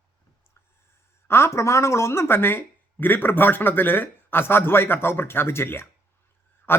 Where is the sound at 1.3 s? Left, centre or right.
Left.